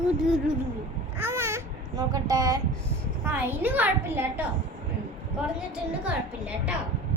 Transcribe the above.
നോക്കട്ടെ. ആ, അതിന് കുഴപ്പമില്ല കേട്ടോ. കുറഞ്ഞിട്ടുണ്ട്, കുഴപ്പമില്ല കേട്ടോ.